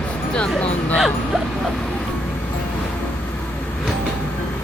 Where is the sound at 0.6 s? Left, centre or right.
Centre.